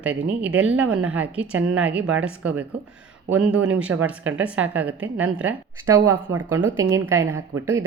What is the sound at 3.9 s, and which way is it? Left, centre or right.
Speech, right.